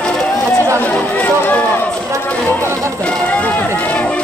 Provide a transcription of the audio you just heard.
8番ショート。